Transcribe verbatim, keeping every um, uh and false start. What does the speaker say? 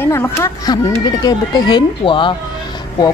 Là nó khác hẳn với cái cái hến của của.